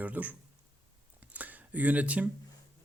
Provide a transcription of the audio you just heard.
Yönetim.